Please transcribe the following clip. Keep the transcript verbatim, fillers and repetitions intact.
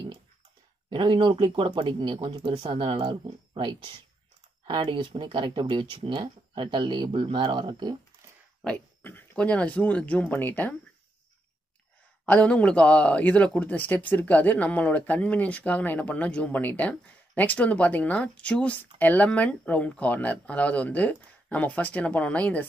வேணா இன்னொரு கிளிக் கூட பண்ணிக்கோங்க, கொஞ்சம் பெருசாக இருந்தால் நல்லாயிருக்கும். Right, hand use பண்ணி கரெக்டாக அப்படி வச்சுக்கோங்க, கரெக்டாக லேபிள் மேலே வரக்கு. ரைட், கொஞ்சம் நான் ஜூம் ஜூம் பண்ணிட்டேன். அது வந்து உங்களுக்கு இதில் கொடுத்த ஸ்டெப்ஸ் இருக்காது, நம்மளோட கன்வீனியன்ஸ்க்காக நான் என்ன பண்ணேன், ஜூம் பண்ணிட்டேன். நெக்ஸ்ட் வந்து பார்த்தீங்கன்னா choose element round corner. அதாவது வந்து நம்ம ஃபஸ்ட் என்ன பண்ணோம்னா இந்த